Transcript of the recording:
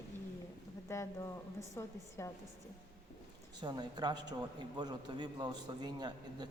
І веде до висоти святості. Всього найкращого і Божого тобі благословіння і для.